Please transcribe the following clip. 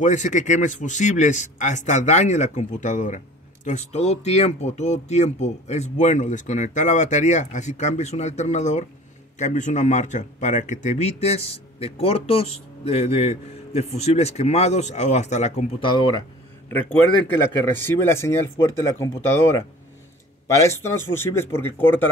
Puede ser que quemes fusibles, hasta dañe la computadora. Entonces todo tiempo es bueno desconectar la batería, así cambies un alternador, cambies una marcha, para que te evites de cortos, de fusibles quemados o hasta la computadora. Recuerden que la que recibe la señal fuerte es la computadora. Para eso están los fusibles, porque corta